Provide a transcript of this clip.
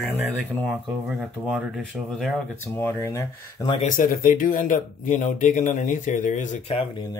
In there they can walk over. Got the water dish over there. I'll get some water in there. And like I said, if they do end up, you know, digging underneath here, there is a cavity in there.